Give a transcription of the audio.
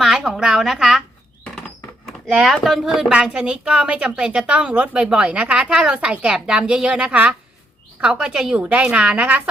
ไม้ของเรานะคะ แล้วต้นพืชบางชนิดก็ไม่จำเป็นจะต้องรดบ่อยๆนะคะ ถ้าเราใส่แกลบดำเยอะๆนะคะ เขาก็จะอยู่ได้นานนะคะ